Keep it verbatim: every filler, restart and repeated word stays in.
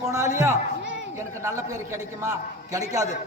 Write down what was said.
போனாலையும் எனக்கு நல்ல பேர் கிடைக்குமா? கிடைக்காது.